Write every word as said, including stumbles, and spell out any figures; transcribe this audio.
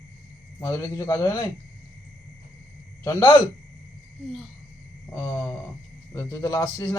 মাদুরের কিছু কাজ হয় নাই চন্ডাল? না। ও, তুই তাহলে আসছিস না।